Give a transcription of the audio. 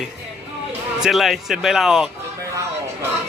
เซ็นอะไรเซ็นใบลาออก ใบลาออกครับ